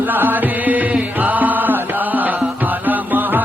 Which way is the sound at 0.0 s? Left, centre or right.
Right.